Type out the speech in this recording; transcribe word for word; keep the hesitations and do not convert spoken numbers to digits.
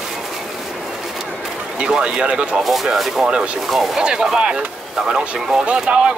你看伊按呢阁带某起来，你看按呢有辛苦无？阁一个五百。逐个拢辛苦。无兜的。